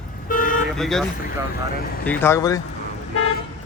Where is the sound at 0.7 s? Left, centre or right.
Centre.